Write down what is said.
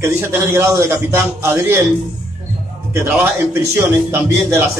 Que dice tener grado de capitán Adriel, que trabaja en prisiones también de la